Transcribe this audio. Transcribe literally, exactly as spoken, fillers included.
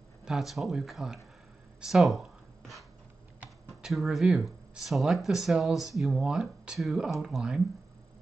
That's what we've got. So, to review, select the cells you want to outline.